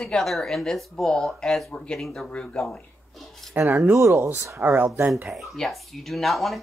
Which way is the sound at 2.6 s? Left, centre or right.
Centre.